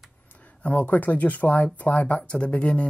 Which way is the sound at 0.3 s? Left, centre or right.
Left.